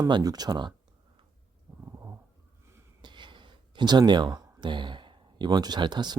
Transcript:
36,000원. 괜찮네요. 네. 이번 주 잘 탔습니다.